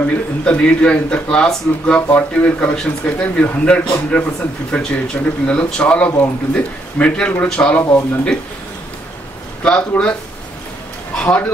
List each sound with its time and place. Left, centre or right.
0.0 s speech: centre
9.6 s speech: centre
11.2 s speech: left